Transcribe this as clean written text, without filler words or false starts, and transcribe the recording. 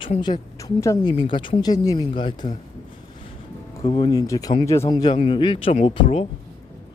총장님인가 총재님인가 하여튼 그분이 이제 경제 성장률 1.5%.